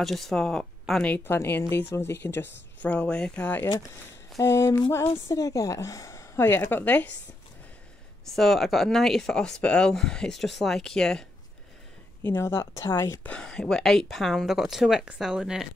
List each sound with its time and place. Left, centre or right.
0.0 s speech: centre
1.0 s speech: left
4.4 s speech: left
5.3 s a woman's voice: left
6.4 s speech: left
8.3 s speech: centre
12.2 s speech: left
13.2 s speech: centre